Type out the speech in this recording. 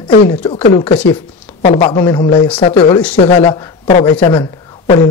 أين تؤكل الكتف، والبعض منهم لا يستطيع الاشتغال بربع ثمن.